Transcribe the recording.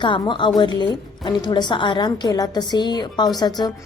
कामं आवरले आणि थोडासा आराम केला. तसेही पावसाचं.